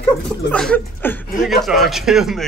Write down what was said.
Nigga trying to kill nigga.